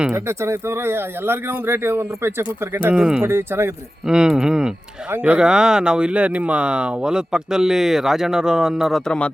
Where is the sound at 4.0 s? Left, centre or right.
Centre.